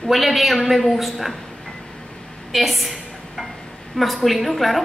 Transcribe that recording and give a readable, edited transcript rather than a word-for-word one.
Huele bien, a mí me gusta. Es masculino, claro.